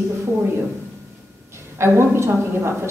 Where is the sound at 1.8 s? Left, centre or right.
Right.